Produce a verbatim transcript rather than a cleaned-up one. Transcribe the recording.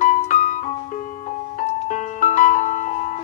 (no speech)